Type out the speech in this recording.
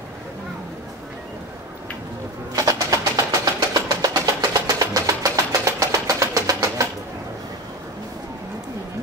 (no speech)